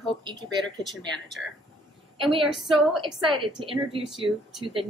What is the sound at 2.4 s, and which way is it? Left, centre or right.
A woman's voice, centre.